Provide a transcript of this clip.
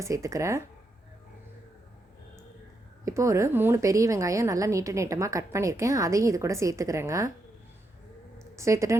சேர்த்துக்கிறேன். இப்போ ஒரு 3 பெரிய வெங்காயம் நல்லா நீட்டு நீட்டமாக கட் பண்ணியிருக்கேன். அதையும் இது கூட சேர்த்துக்கிறேங்க. சேர்த்துட்டு.